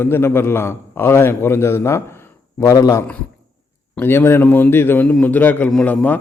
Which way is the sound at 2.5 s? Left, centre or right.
Left.